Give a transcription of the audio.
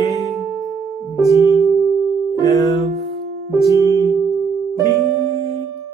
A G F G B.